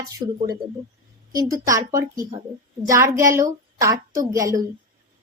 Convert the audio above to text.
শুরু করে দেব। কিন্তু তারপর কি হবে? যার গেল তার তো গেলই।